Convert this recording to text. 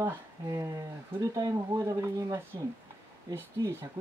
フルタイム 4WD マシン ST100。